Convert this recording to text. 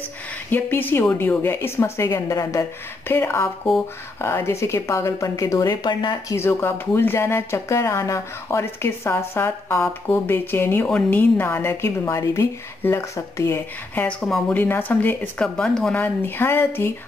या PCOD हो गया, इस मसले के अंदर अंदर फिर आपको जैसे कि पागलपन के दौरे पड़ना, चीज़ों का भूल जाना, चक्कर आना और इसके साथ साथ आपको बेचैनी और नींद ना आना की बीमारी भी लग सकती है। इसको मामूली ना समझे, इसका बंद होना निहायत ही।